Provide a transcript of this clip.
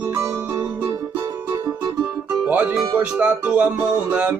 Pode encostar tua mão na